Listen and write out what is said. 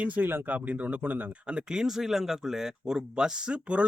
ஸ்ரீலங்கா அப்படின்ற ஒண்ணு கொண்டு வந்தாங்க. அந்த கிளீன் ஸ்ரீலங்காக்குள்ள ஒரு பஸ்.